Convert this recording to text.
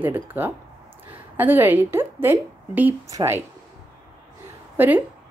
ചെയ്തെടുക്കുക. അത് കഴിഞ്ഞിട്ട് then deep fry. ഒരു